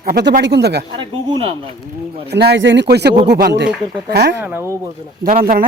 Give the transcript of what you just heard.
আপনাদের বাড়ি কোন জায়গা? আরে গুগু না, আমরা গুগু মারি। না, এই যে ইনি কইছে গুগু বানতে। হ্যাঁ, না, ও বলছে না। দাঁড়ান দাঁড়ান।